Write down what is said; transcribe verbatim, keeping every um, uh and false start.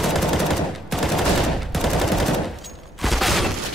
(no speech)